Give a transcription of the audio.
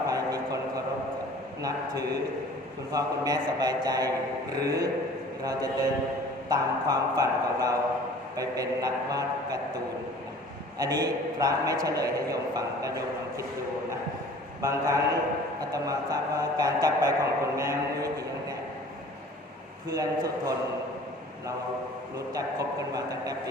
ภัยมีคนเคารพนับถือ คุณพ่อคุณแม่สบายใจ หรือเราจะเดินตามความฝันของเราไปเป็นนักวาดการ์ตูนนะอันนี้พระไม่เฉลยให้โยมฟังแต่โยมลองคิดดูนะ บางครั้งอาตมาทราบว่าการจากไปของคุณแม่มุ้ยเฮียงเนี่ย เพื่อนสุทน เรารู้จักคบกันมาตั้งแต่ปี